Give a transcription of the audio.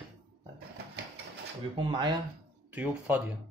وبيكون معايا tube فاضية.